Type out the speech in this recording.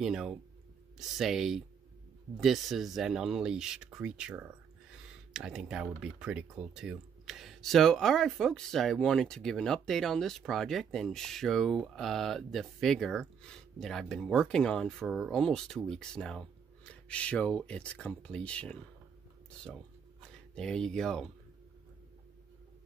say this is an unleashed creature. I think that would be pretty cool too. So, all right, folks, I wanted to give an update on this project and show the figure that I've been working on for almost 2 weeks now, show its completion. So, there you go.